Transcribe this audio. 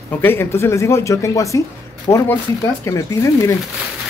Ok, entonces les digo, yo tengo así por bolsitas que me piden, miren.